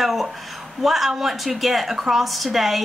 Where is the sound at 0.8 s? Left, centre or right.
Centre.